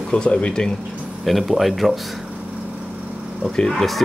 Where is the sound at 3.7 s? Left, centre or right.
Centre.